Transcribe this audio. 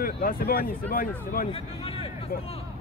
Non, c'est bon Anis, c'est bon Anis, c'est bon Anis. C'est bon.